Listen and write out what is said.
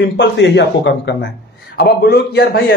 Simple से यही आपको काम करना है। अब आप बोलो कि यार भाई।